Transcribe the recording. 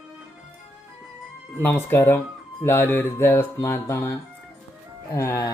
നമസ്കാരം. ലാലൂർ ദേവസ്ഥാനത്താണ്.